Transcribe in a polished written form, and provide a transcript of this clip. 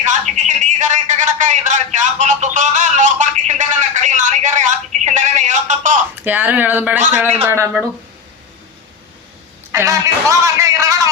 ಹಾಚಿ ಕಿಶಿಂದ ಈಗಾರ ಈಗಾರಕ ಇದ್ರಾಗ ಚಾರ್ಜ್ ತುಸೋದ ನೋಡ್ಕೊಂಡ್ ಕಿಶಿಂದ ನನ್ನ ಕಡೆಗೆ ನಾನಿಗಾರ ಹಾಚಿ ಕಿಶಿಂದ ಹೇಳ್ತತ್ತು. ಯಾರು ಹೇಳೋದ್ ಬೇಡ, ಕೇಳೋದ್ ಬೇಡ ಬಿಡು. ಎಲ್ಲ ಅಲ್ಲಿ ಹೋಗ್ ಹಂಗೆ ಇರಬೇಡ.